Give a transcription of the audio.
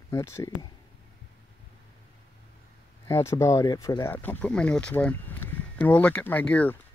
Let's see. That's about it for that. I'll put my notes away and we'll look at my gear.